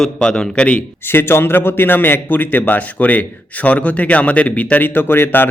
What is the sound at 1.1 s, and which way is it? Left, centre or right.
A man's voice, left.